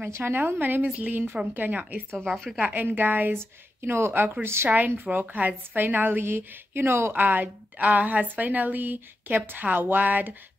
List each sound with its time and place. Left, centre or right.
0.1 s a woman's voice: right
2.2 s a woman's voice: centre
2.6 s a woman's voice: right
3.3 s a woman's voice: right
4.6 s a woman's voice: right
7.2 s a woman's voice: right